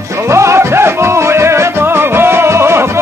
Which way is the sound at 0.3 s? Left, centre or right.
Right.